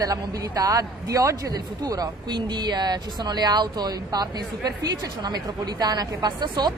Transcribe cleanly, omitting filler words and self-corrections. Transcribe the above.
La mobilità di oggi e del futuro, quindi ci sono le auto in parte in superficie, c'è una metropolitana che passa sotto.